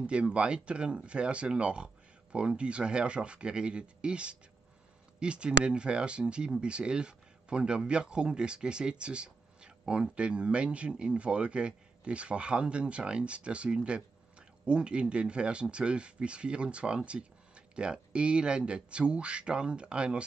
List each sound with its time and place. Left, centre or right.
0.0 s a man's voice: right